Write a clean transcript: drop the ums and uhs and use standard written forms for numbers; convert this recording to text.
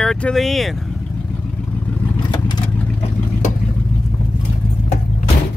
To the end.